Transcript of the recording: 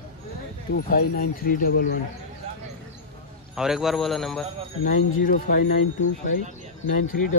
259311। और एक बार बोलो नंबर। 90592593।